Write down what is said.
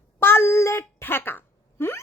পারলে ঠেকা।